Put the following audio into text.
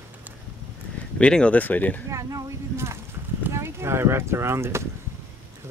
We didn't go this way, dude. Yeah, no, we did not. Yeah, we came I wrapped around it.